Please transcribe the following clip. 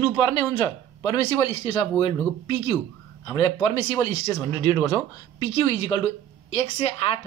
पर्ने हुन्छ। Permissible stress of weld भनेको पिक्यू, हामीले पर्मिसिबल स्ट्रेस भनेर डिनोट गर्छौँ। PQ is equal to 108।